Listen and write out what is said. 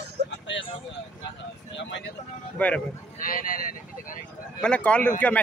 बरं बरं, मला कॉल किंवा.